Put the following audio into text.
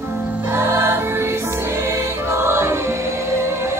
Every single year.